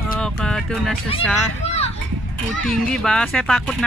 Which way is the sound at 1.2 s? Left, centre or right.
Centre.